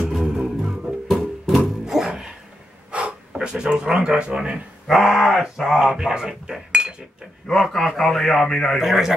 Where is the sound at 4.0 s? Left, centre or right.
Centre.